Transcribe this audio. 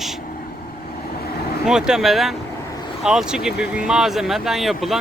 Muhtemelen alçı gibi bir malzemeden yapılan.